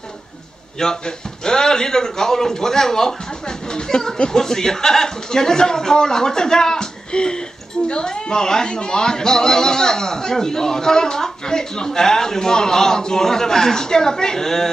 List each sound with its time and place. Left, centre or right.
0.7 s speech: left
3.4 s speech: left